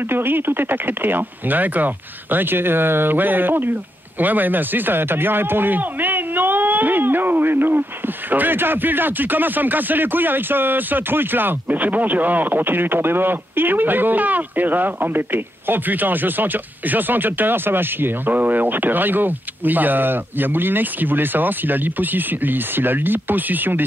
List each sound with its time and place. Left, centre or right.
0.1 s speech: right
2.3 s speech: right